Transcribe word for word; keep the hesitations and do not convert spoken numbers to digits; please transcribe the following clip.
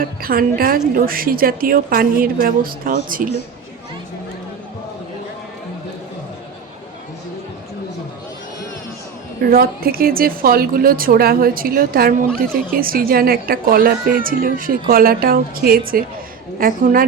ঠান্ডা লস্যি জাতীয় পানীয়ের ব্যবস্থাও ছিল। রথ থেকে যে ফলগুলো ছোড়া হয়েছিল তার মধ্যে থেকে সৃজান একটা কলা পেয়েছিল, সেই কলাটাও খেয়েছে। এখন আর।